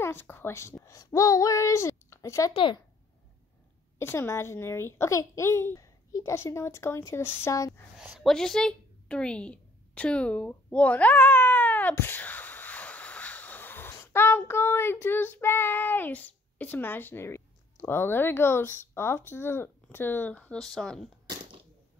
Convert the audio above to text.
Ask question. Whoa, where is it? It's right there. It's imaginary. Okay, he doesn't know it's going to the sun. What'd you say? 3, 2, 1. Ah! I'm going to space. It's imaginary. Well, there it goes. Off to the sun.